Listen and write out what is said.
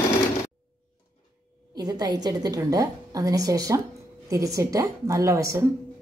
ഇത് തയ്ച്ചെടുത്തിട്ടുണ്ട്. അതിനുശേഷം തിരിച്ചിട്ട് നല്ല വശം.